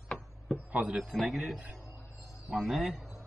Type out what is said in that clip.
Positive to negative, one there.